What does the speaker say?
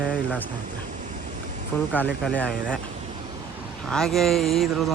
ಇಲ್ಲ ಸ್ನೇಹಿತರೆ, ಫುಲ್ ಖಾಲಿ ಖಾಲಿ ಆಗಿದೆ. ಹಾಗೆ ಇದ್ರದ್ದು.